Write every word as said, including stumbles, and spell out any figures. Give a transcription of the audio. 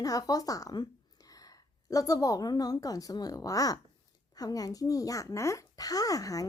นะคะข้อ สาม เราจะบอกน้องๆก่อนเสมอว่า ทำงานที่นี่ยากนะ ถ้าหา